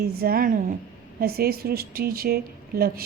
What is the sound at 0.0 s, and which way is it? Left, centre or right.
A woman's voice, right.